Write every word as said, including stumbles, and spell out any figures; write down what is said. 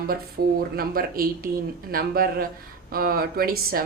Number four, number eighteen, number twenty seven.